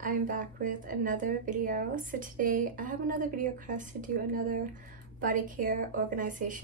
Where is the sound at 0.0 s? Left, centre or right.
Right.